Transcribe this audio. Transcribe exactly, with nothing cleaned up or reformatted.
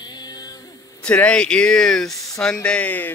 Today is Sunday,